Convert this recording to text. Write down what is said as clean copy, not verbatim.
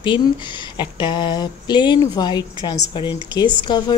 Pin, একটা plain white transparent case cover.